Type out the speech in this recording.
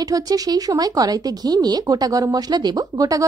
হচ্ছে সেই সময় কড়াইতে ঘি নিয়ে গোটা গরম মশলা দেব। গোটা